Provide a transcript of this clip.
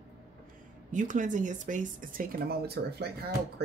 You cleansing your space is taking a moment to reflect how